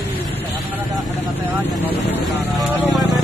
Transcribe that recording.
Ada KTA-nya.